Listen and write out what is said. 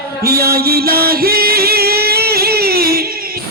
ইয়া ইলাহি।